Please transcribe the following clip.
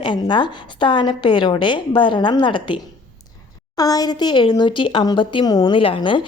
എന്ന സ്ഥാനപ്പേരോടെ ഭരണം നടത്തി. 1753-ലാണ്.